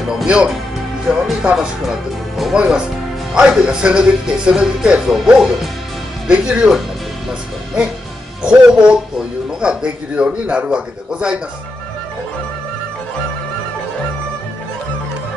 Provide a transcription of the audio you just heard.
の妙技、非常に楽しくなってくると思います。相手が攻めてきて、攻めてきたやつを防御できるようになってきますからね。攻防というのができるようになるわけでございます。